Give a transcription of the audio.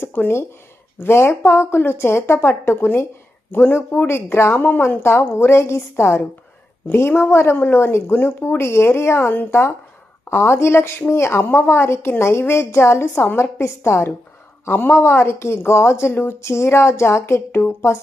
వేపాకులు చేతపట్టుకుని Gunupudi గ్రామమంతా ఊరేగిస్తారు. భీమవరంలోని Gunupudi area అంతా ఆదిలక్ష్మి అమ్మవారికి నైవేద్యాలు సమర్పిస్తారు. అమ్మవారికి గాజులు, చీర, జాకెట్టు, పసుపు.